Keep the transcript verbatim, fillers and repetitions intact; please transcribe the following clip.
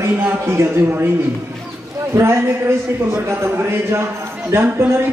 Tiga Johar ini. Perayaan Ekaristi pemberkatan gereja dan penerimaan.